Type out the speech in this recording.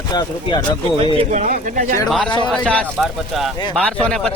50 રૂપિયા રઘુ. 1250. 1250. 1250.